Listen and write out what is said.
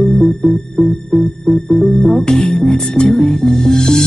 Okay, let's do it.